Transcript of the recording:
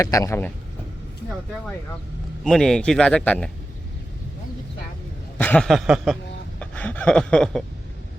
จักตันครับเนี่ย เนี่ยแต่ไว้ครับ มื้อนี้คิดว่าจักตันเนี่ย น้อง23นี่ครับ